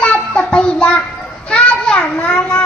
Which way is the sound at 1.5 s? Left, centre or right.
Centre.